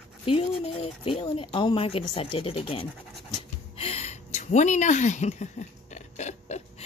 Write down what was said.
Feeling it, feeling it. Oh my goodness, I did it again. 29.